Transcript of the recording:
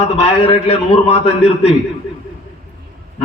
ಬಾಯಾಗರಟ್ಲೆ 100 ಮಾತು ಅಂದಿರ್ತೀವಿ.